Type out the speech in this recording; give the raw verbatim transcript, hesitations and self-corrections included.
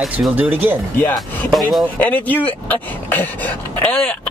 We'll do it again. Yeah. And if, But we'll- and if you... And